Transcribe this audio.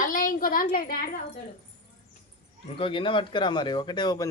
మళ్ళీ ఇంకో దాంట్లో డాడీ తాగుతాడు. ఇంకో గిన్నె పట్టుకురా మరి, ఒకటే ఓపెన్.